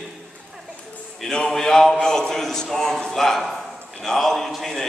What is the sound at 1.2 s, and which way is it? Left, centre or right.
A man's voice, centre.